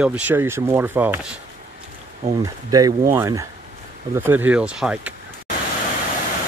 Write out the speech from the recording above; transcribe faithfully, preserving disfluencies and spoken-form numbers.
Able to show you some waterfalls on day one of the Foothills hike.